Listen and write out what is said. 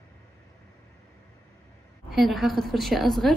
الحين راح اخذ فرشة أصغر.